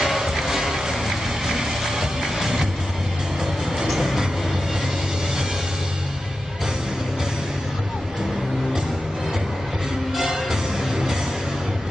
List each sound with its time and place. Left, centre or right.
0.0 s music: centre
3.7 s music: centre
10.1 s music: centre